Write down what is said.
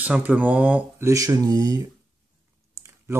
Simplement les chenilles,